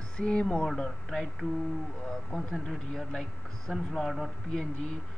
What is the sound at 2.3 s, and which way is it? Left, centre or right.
Speech, centre.